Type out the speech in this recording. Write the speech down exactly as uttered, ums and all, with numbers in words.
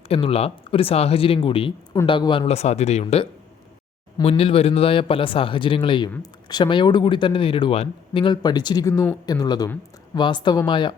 എന്നുള്ള ഒരു സാഹചര്യം കൂടി ഉണ്ടാകുവാനുള്ള സാധ്യതയുണ്ട്. മുന്നിൽ വരുന്നതായ പല സാഹചര്യങ്ങളെയും ക്ഷമയോടുകൂടി തന്നെ നേരിടുവാൻ നിങ്ങൾ പഠിച്ചിരിക്കുന്നു എന്നുള്ളതും വാസ്തവമായ.